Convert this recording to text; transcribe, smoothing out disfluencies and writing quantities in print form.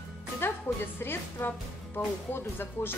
Сюда входят средства по уходу за кожей.